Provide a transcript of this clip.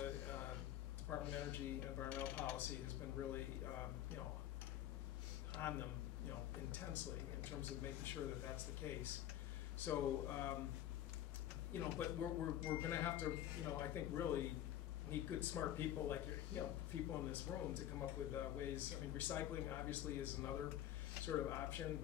Department of Energy and Environmental Policy has been really, on them, intensely in terms of making sure that that's the case. So, but we're going to have to, I think really need good, smart people like people in this room to come up with ways. I mean, recycling obviously is another sort of option.